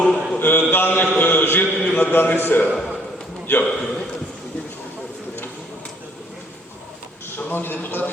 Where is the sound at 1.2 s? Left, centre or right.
Left.